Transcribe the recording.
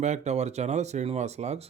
Back to our channel Srinivas vlogs.